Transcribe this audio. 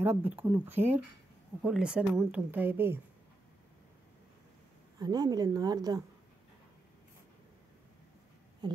رب تكونوا بخير وكل سنة وأنتم طيبين. هنعمل النهاردة.